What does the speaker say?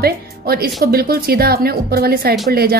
और इसको बिल्कुल सीधा आपने ऊपर वाली साइड पर ले जाना।